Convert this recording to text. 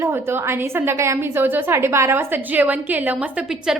होतो आणि संध्याकाळी आम्ही जवळजवळ 12:30 वाजता जेवण केलं, मस्त पिक्चर.